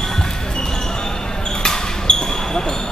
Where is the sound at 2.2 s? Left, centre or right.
Left.